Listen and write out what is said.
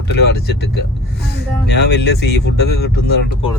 ഹോട്ടലും അടച്ചിട്ടിക്ക. ഞാൻ വലിയ സീ ഫുഡൊക്കെ കിട്ടുന്ന പറഞ്ഞിട്ട്.